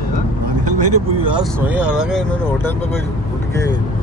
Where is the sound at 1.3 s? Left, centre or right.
Centre.